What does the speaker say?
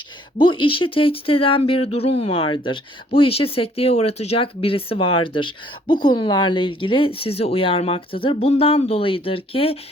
Bu işi tehdit eden bir durum vardır. Bu işi sekteye uğratacak birisi vardır. Bu konularla ilgili sizi uyarmaktadır. Bundan dolayıdır ki